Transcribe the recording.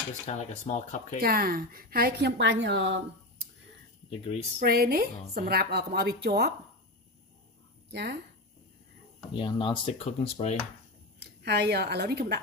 Just kind of like a small cupcake. ចាហើយខ្ញុំបាញ់ The grease. Spray នេះសម្រាប់កុំឲ្យវាជាប់ចា Yeah, non-stick cooking spray. ហើយឥឡូវនេះខ្ញុំដាក់។